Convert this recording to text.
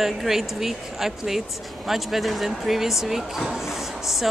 A great week. I played much better than previous week. So.